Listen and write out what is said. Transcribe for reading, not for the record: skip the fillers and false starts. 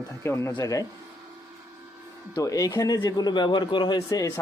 থাকে অন্য জায়গায়। তো এইখানে যেগুলো ব্যবহার করা হয়েছে এই।